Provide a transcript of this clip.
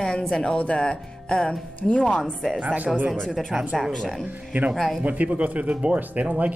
And all the nuances that goes into the transaction. Absolutely. You know, right? When people go through the divorce, they don't like